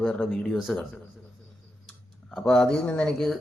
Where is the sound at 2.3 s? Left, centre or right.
Centre.